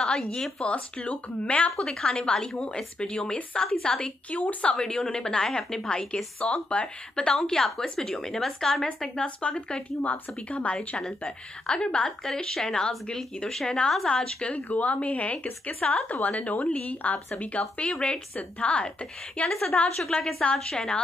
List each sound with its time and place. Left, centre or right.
0.0 s a woman's voice: centre
2.0 s a woman's voice: centre
4.3 s a woman's voice: left
4.7 s a woman's voice: centre
7.3 s a woman's voice: centre
10.0 s a woman's voice: left
11.1 s a woman's voice: centre
12.3 s a woman's voice: centre; by 17.9 s left
18.0 s a woman's voice: centre
20.1 s a woman's voice: centre